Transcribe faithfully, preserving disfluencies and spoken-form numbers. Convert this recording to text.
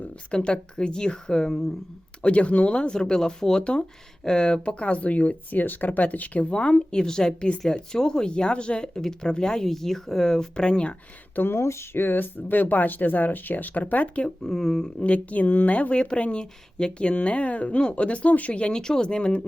Скажімо так, їх ем, одягнула, зробила фото, е, показую ці шкарпеточки вам, і вже після цього я вже відправляю їх е, в прання. Тому що ви бачите зараз ще шкарпетки, які не випрані, які не, ну, одним словом, що я нічого з ними.